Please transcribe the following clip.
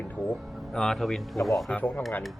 Tube อ๋อ twin tube กระบอกที่โช้คทำงานจ